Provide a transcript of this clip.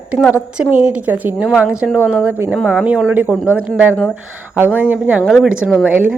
നിറച്ച് മീനിരിക്കുക. ചിന്നു വാങ്ങിച്ചുകൊണ്ട് വന്നത്, പിന്നെ മാമി ഓൾറെഡി കൊണ്ടുവന്നിട്ടുണ്ടായിരുന്നത്. അത് കഴിഞ്ഞപ്പോൾ ഞങ്ങൾ പിടിച്ചിട്ട് വന്നത്. എല്ലാം.